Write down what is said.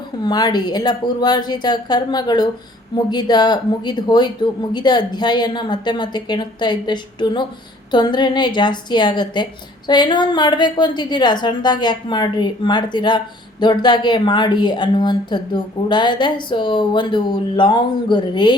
ಮಾಡಿ. ಎಲ್ಲ ಪೂರ್ವಾರ್ಜಿತ ಕರ್ಮಗಳು ಮುಗಿದು ಹೋಯಿತು. ಮುಗಿದ ಅಧ್ಯಾಯನ ಮತ್ತೆ ಮತ್ತೆ ಕೆಣಕ್ತಾ ಇದ್ದಷ್ಟು ತೊಂದರೆನೇ ಜಾಸ್ತಿ ಆಗುತ್ತೆ. ಸೊ ಏನೋ ಒಂದು ಮಾಡಬೇಕು ಅಂತಿದ್ದೀರಾ, ಸಣ್ಣದಾಗಿ ಯಾಕೆ ಮಾಡ್ತೀರಾ, ದೊಡ್ಡದಾಗೆ ಮಾಡಿ ಅನ್ನುವಂಥದ್ದು ಕೂಡ ಇದೆ. ಸೊ ಒಂದು ಲಾಂಗ್ ರೇಂಜ್.